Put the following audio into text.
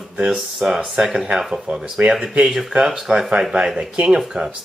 This second half of August. We have the Page of Cups clarified by the King of Cups.